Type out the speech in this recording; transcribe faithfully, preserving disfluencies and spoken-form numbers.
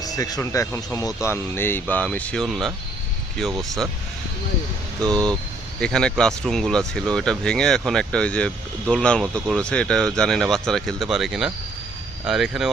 সেকশনটা এখন সম্ভবত আর নেই, বা আমি শিওর না কি অবস্থা। তো এখানে ক্লাসরুমগুলো ছিল, এটা ভেঙে এখন একটা ওই যে দোলনার মতো করেছে, এটা জানি না বাচ্চারা খেলতে পারে কিনা। আর এখানে।